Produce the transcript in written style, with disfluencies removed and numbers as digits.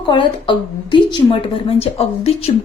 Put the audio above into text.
कळत अगदी चिमटभर म्हणजे अगदी.